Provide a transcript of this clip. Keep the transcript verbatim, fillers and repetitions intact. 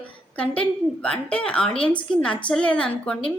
Content అంటే ఆడియన్స్కి నచ్చలేదు అనుకోండి.